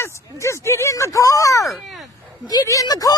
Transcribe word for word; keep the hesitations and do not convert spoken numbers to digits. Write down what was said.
Just get in the car. Get in the car.